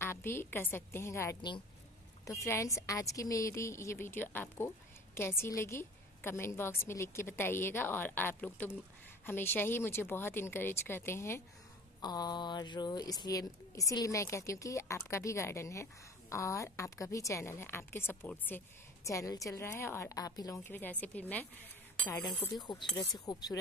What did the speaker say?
आप भी कर सकते हैं गार्डनिंग। तो फ्रेंड्स, आज की मेरी ये वीडियो आपको कैसी लगी कमेंट बॉक्स में लिख के बताइएगा। और आप लोग तो हमेशा ही मुझे बहुत इनकरेज करते हैं और इसीलिए मैं कहती हूँ कि आपका भी गार्डन है और आपका भी चैनल है, आपके सपोर्ट से चैनल चल रहा है और आप ही लोगों की वजह से फिर मैं गार्डन को भी खूबसूरत से खूबसूरत।